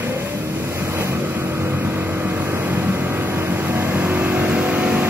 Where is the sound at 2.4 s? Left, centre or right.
Right.